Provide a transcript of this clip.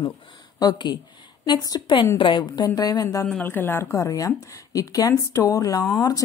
Okay, next pen drive. Pen drive എന്താണെന്ന് നിങ്ങൾക്ക് എല്ലാവർക്കും അറിയാം. It can store large